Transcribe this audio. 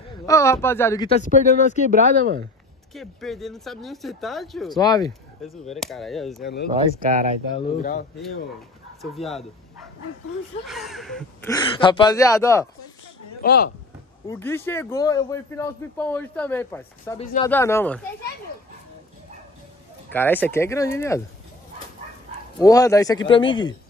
Ó, rapaziada, o Gui tá se perdendo nas quebradas, mano. Que perder, não sabe nem onde você tá, tio. Suave. É zoeira, caralho. Você é louco. Nós, caralho, tá louco. Grau. Ei, ô, seu viado. Rapaziada, ó. Ó, o Gui chegou, eu vou empinar os pipão hoje também, parceiro. Não sabe de nada não, mano. Caralho, esse aqui é grande, hein, viado? Porra, dá isso aqui pra mim, Gui.